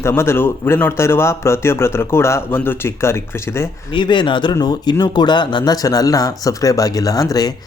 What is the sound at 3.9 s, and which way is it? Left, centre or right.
Speech, left.